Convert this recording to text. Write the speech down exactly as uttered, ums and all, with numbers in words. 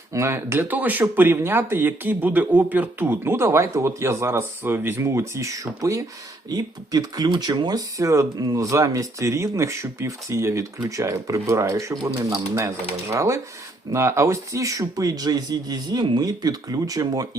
Е, Для того, щоб порівняти, який буде опір тут. Ну, давайте от я зараз візьму ці щупи і підключимось. Е, Замість рідних щупів ці я відключаю, прибираю, щоб вони нам не заважали. А ось ці щупи J Z D Z ми підключимо.